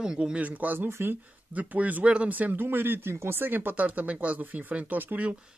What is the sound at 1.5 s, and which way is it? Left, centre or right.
Speech, right.